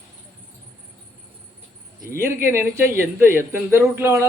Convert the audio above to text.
இயற்கை நினச்சா எந்த ரூட்டில் வேணாலும்.